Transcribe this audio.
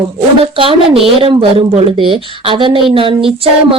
உனக்கான நேரம் வரும் பொழுது அதனை நான் நிச்சயமாக.